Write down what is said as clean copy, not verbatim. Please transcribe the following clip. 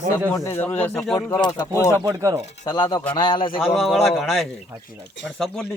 સપોર્ટની જરૂર છે, સપોર્ટ કરો, સપોર્ટ. સપોર્ટ કરો. સલાહ તો ઘણા આલે છે. હાલવા વાળા ઘણા છે. સાચી વાત. પણ સપોર્ટની.